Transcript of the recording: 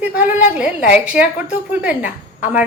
ভালো লাগলে like share করতেও ভুলবেন না। আমার।